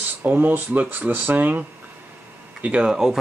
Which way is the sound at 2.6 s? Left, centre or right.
Centre.